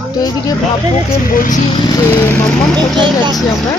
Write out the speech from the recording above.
তো এদিকে ভাব্যকে বলছি যে মাম্মাম কোথায় যাচ্ছি আমরা?